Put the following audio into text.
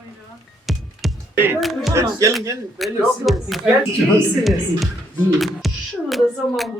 Evet, gelin gelin. Gel. Misiniz? Şunu da zaman.